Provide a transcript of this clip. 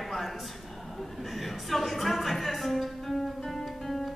Ones. So it sounds like this.